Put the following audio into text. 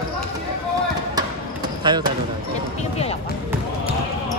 睇到睇到睇到。邊個入啊？